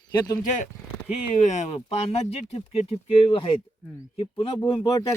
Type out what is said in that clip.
हे तुमचे ही पानात जे ठिपके ठिपके आहेत, ही पुन्हा भूमिपावर.